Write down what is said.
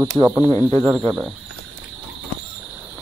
कुछ अपन का इंतजार कर रहा है।